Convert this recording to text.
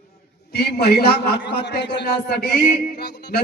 ती महिला आत्महत्या करण्यासाठी.